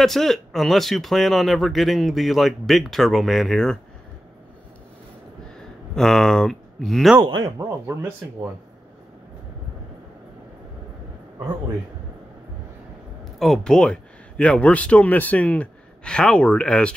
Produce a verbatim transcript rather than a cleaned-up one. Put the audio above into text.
That's it. Unless you plan on ever getting the, like, big Turbo Man here. Um, no, I am wrong. We're missing one. Aren't we? Oh, boy. Yeah, we're still missing Howard as